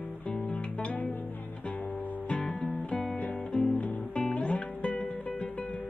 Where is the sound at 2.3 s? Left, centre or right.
Left.